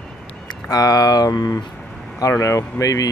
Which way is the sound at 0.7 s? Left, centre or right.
Left.